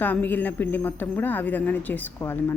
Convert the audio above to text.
మిగిలిన పిండి మొత్తం కూడా ఆ విధంగానే చేసుకోవాలి మనం.